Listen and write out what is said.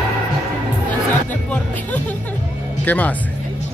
Hacer deporte. ¿Qué más?